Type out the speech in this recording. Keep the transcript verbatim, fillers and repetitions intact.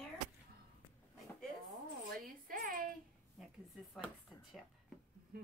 There, like this. Oh, what do you say? Yeah, 'cause this likes to tip.